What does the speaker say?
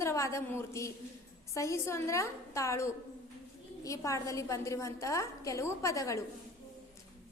ಸುಂದರವಾದ ಮೂರ್ತಿ. ಸಹಿಸು ಅಂದ್ರ ತಾಳು. ಈ ಪಾಠದಲ್ಲಿ ಬಂದಿರುವಂತಹ ಕೆಲವು ಪದಗಳು.